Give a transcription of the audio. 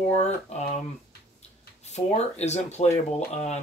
4 isn't playable on